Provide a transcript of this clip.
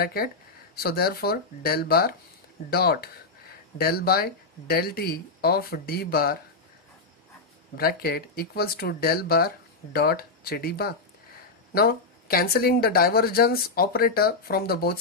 Bracket. So therefore del bar dot del by del t of d bar bracket equals to del bar dot GD bar. Now cancelling the divergence operator from the both